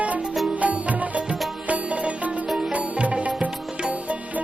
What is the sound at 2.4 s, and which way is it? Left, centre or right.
Music, centre.